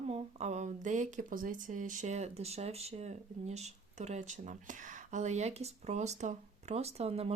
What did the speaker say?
А деякі позиції ще дешевші, ніж Туреччина. Але якість просто, просто неможлива.